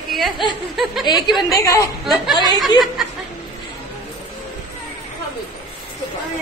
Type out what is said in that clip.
एक ही बंदे का है और एक ही।